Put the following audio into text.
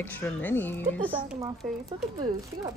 Extra minis. Get this out of my face. Look at this. She got